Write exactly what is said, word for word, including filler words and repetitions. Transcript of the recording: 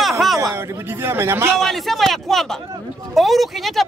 Hawa ndio walisema ya kwamba Uhuru Kenyatta.